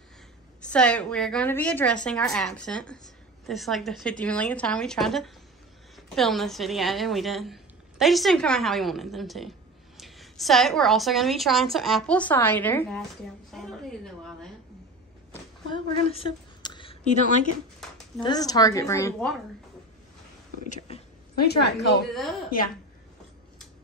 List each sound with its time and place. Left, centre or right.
0.7 s a woman's voice: centre
15.7 s a woman's voice: centre
17.7 s a sound: centre
18.2 s a woman's voice: centre
20.6 s speech: left
22.1 s a woman's voice: centre